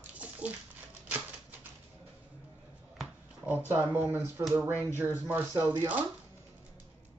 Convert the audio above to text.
All-time moments for the Rangers, Marcel Dionne.